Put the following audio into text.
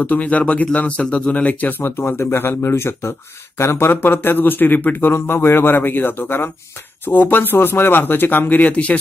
तुम्ही जर बघितलं नसेल तर जुन्या लेक्चर्समध्ये तुम्हाला ते बघायला मिळू शकतं, कारण परत परत त्याच गोष्टी रिपीट करून मग वेळ बऱ्यापैकी जातो. कारण ओपन सोर्समध्ये भारताची कामगिरी अतिशय.